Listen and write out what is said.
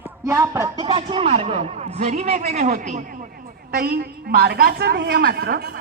या प्रत्येकाचे मार्ग जरी वेगवेगळे होते तरी मार्गाचं ध्येय मात्र.